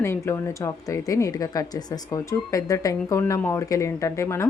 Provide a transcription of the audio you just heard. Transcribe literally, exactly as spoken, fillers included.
ఇంట్లో ఉన్న చాక్తో అయితే నీట్గా కట్ చేసేసుకోవచ్చు. పెద్ద టెంక ఉన్న మామిడికాయలు ఏంటంటే మనం.